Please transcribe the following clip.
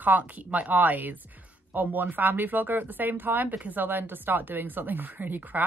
Can't keep my eyes on one family vlogger at the same time because I'll then just start doing something really crap.